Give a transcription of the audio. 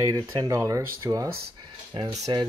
Donated $10 to us and said